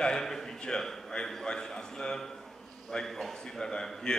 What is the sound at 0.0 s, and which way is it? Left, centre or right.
A man's voice, centre.